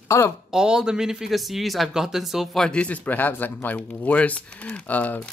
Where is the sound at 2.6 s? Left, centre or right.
Centre.